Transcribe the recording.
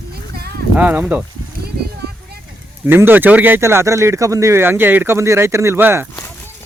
ಹಾಂ, ನಮ್ಮದು. ನಿಮ್ಮದು ಚೌರಿಗೆ ಆಯ್ತಲ್ಲ, ಅದರಲ್ಲಿ ಹಿಡ್ಕೊ ಬಂದೀವಿ. ಹಂಗೆ ಹಿಡ್ಕೊ ಬಂದೀವಿ ರೈತರನಿಲ್ವಾ?